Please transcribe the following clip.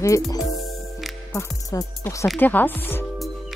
Pour sa terrasse.